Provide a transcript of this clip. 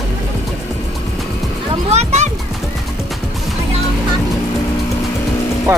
Pembuatan.